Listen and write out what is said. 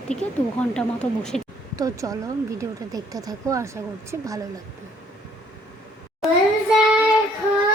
দিকে 2 ঘন্টা মতো বসে। তো চলো ভিডিওটা দেখতে থাকো, আশা করছি ভালো লাগবে।